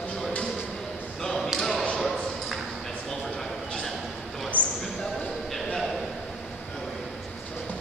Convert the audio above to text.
Shorts. No, no, these are shorts. And small for China. Just don't worry, we're good. Yeah.